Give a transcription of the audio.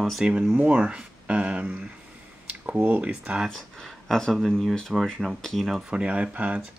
What's even more cool is that as of the newest version of Keynote for the iPad,